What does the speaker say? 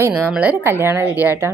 ഇന്ന് നമ്മളൊരു കല്യാണ വീഡിയോ ആയിട്ടാണ്.